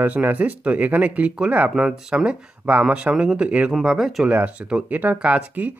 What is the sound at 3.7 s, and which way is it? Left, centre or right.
Speech, centre.